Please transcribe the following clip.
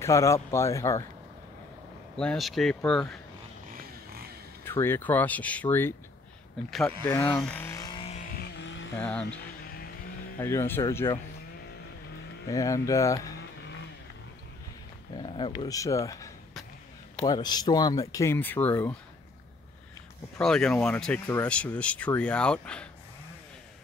Cut up by our landscaper. Tree across the street and cut down. And how you doing, Sergio? And yeah, it was quite a storm that came through. We're probably going to want to take the rest of this tree out.